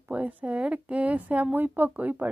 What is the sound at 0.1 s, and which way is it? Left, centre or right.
A woman's voice, right.